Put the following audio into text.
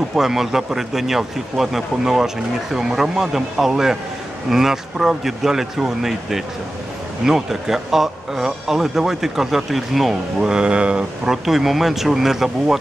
Виступаємо за передання всіх владних повноважень місцевим громадам, але насправді далі цього не йдеться. Ну таке. Але давайте казати знов про той момент, що не забувати.